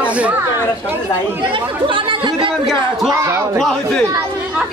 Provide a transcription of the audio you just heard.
ধোয়া হয়েছে।